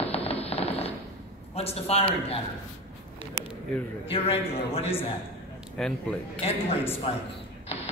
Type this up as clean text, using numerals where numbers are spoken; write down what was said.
What's the firing pattern? Irregular. Irregular. What is that? End plate. End plate spike.